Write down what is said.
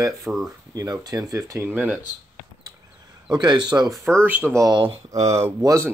For, you know, 10-15 minutes. Okay, so first of all, wasn't